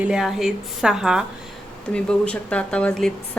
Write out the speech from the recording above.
आहेत 6. तुम्ही बघू शकता, आता वाजलेत.